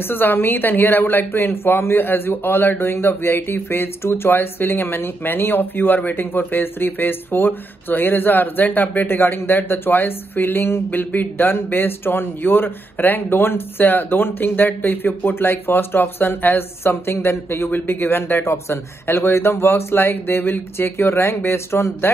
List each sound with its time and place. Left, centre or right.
0.1 s speech: left